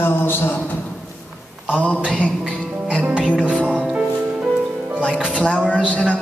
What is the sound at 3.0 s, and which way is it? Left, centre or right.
Music, right.